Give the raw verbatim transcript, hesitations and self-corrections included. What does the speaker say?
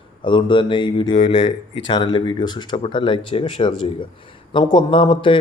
അതുകൊണ്ട് തന്നെ ഈ വീഡിയോയിലെ ഈ ചാനലിലെ വീഡിയോസ് ഇഷ്ടപ്പെട്ടാൽ ലൈക്ക് ചെയ്യുക, ഷെയർ ചെയ്യുക. നമുക്ക് ഒന്നാമത്തെ.